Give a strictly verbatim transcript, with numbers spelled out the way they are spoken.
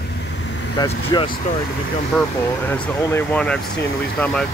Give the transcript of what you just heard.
That's just starting to become purple, and it's the only one I've seen, at least on my